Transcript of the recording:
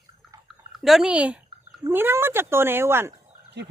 เดี๋ยวนี้มีทั้งหมดจักตัวไหนอ้วน